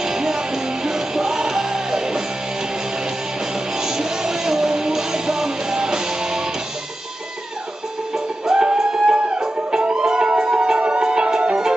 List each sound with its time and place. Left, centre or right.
0.0 s music: centre
3.7 s music: centre
8.1 s music: centre